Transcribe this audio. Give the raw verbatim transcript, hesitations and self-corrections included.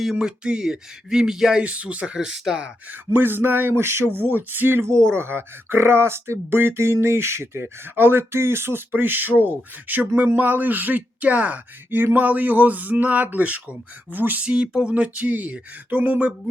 Мети в ім'я Ісуса Христа. Ми знаємо, що ціль ворога – красти, бити і нищити. Але Ти, Ісус, прийшов, щоб ми мали життя і мали його з надлишком в усій повноті. Тому ми